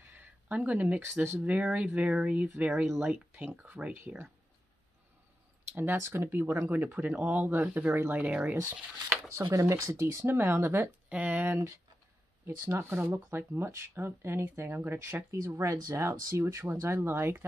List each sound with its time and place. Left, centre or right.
0.0 s a sound: right
1.4 s speech: centre
5.8 s speech: right
8.5 s speech: right
11.1 s speech: centre
12.4 s speech: right
15.3 s speech: right